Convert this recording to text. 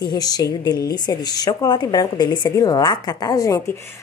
Recheio delícia de chocolate branco, delícia de laca, tá, gente?